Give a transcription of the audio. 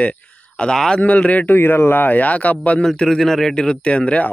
ಅದಾದಮೇಲೆ ರೇಟು ಇರಲ್ಲ. ಯಾಕೆ ಹಬ್ಬ ಆದ್ಮೇಲೆ ತಿರುಗಿದಿನ ರೇಟ್ ಇರುತ್ತೆ ಅಂದರೆ.